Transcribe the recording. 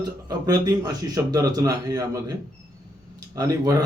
अप्रतिम अशी शब्दरचना आहे यामध्ये. आणि.